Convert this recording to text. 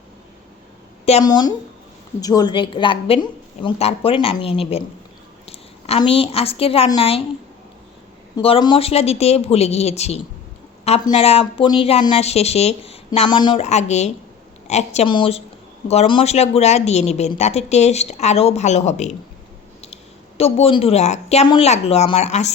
তেমন ঝোল রাখবেন এবং তারপরে নামিয়ে নেবেন। আমি আজকের রান্নায় গরম মশলা দিতে ভুলে গিয়েছি। আপনারা পনির রান্নার শেষে নামানোর আগে 1 চামচ গরম মশলা গুঁড়া দিয়ে নেবেন, তাতে টেস্ট আরও ভালো হবে। তো বন্ধুরা, কেমন লাগলো আমার আজ?